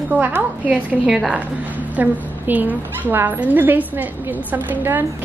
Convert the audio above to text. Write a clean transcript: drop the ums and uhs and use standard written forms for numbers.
Go out. If you guys can hear that. They're being loud in the basement getting something done.